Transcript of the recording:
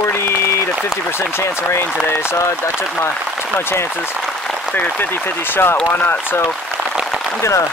40 to 50% chance of rain today, so I took my chances. Figured 50-50 shot, why not? So I'm gonna